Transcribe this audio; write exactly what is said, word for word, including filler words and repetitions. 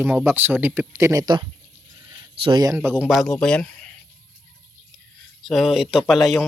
Movac. So D fifteen ito. So yan, bagong bago pa yan. So ito pala yung